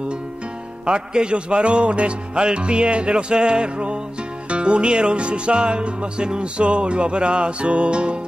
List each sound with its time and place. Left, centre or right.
0.8 s music: right